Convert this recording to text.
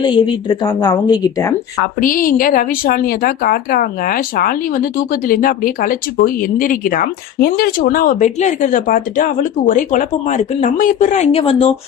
ஏவிட்டு இருக்காங்க அவங்க கிட்ட. அப்படியே இங்க ரவி ஷாலினியை தான் காட்டுறாங்க. ஷாலினி வந்து தூக்கத்துல இருந்து அப்படியே களைச்சு போய் எந்திரிக்கிறான். எந்திரிச்ச உடனே அவ பெட்ல இருக்கிறத பார்த்துட்டு அவளுக்கு ஒரே குழப்பமா இருக்கு. நம்ம எப்படிடா இங்க வந்தோம்?